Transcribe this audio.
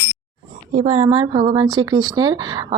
এবার আমার ভগবান শ্রীকৃষ্ণের।